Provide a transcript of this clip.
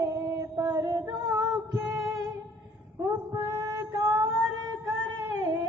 પર દુઃખે ઉપકાર કરે.